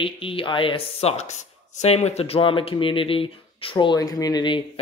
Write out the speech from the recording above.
AEIS sucks. Same with the drama community, trolling community.